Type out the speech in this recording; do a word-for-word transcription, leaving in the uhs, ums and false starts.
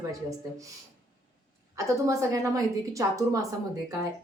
महत्वाची असते. आता तुम्हाला सगळ्यांना माहिती आहे की चातुर्मासामध्ये काय.